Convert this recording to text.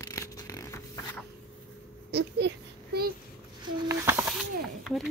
What